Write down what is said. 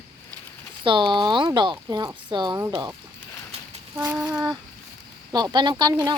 สองดอกพี่น้อง สองดอก ว้า เลาะไปนำกันพี่น้อง